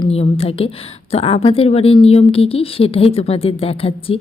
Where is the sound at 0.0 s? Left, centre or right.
Left.